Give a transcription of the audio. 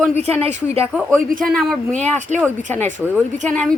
কোন বিছানায় শুই দেখো, ওই বিছানায় আমার মেয়ে আসলে ওই বিছানায় শোয়, ওই বিছানায় আমি।